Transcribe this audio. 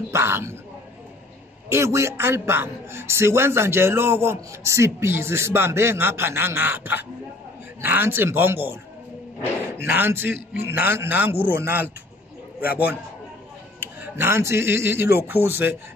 Ikwi-album sikwenza nje lokho, sibhizi sibambe ngapha nangapha. Nansi imbongolo, nansi nangu Ronaldo, uyabona, nansi ilokhuze.